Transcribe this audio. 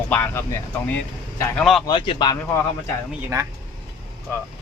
6 บาทครับเนี่ยตรงนี้จ่ายข้างนอก107 บาทไม่พอครับมาจ่ายตรงนี้อีกนะ ก็